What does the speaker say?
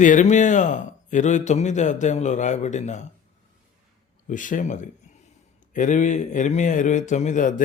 యెర్మీయా 29 అధ్యాయంలో రాయబడిన విషయం అది. యెర్మీయా 29 అధ్యాయం.